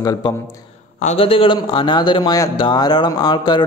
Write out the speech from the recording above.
സങ്കല്പം. അഗതികളും അനാഥരുമായ ധാരാളം ആൾക്കാരുടെ.